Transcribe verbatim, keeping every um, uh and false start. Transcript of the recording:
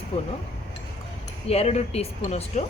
Spoon, ಎರಡು tea ಸ್ಪೂನಷ್ಟು.